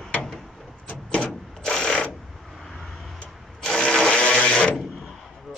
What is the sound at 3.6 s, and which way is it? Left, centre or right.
Ratchet, centre.